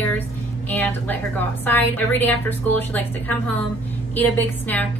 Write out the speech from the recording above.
And let her go outside. Every day after school, she likes to come home, eat a big snack,